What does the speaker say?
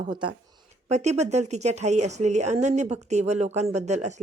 होता. पतीबद्दल तिच्या ठायी असलेली अनन्य भक्ती व लोकांबद्दल असलेली.